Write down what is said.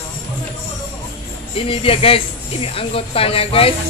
Ini dia guys, ini anggotanya guys.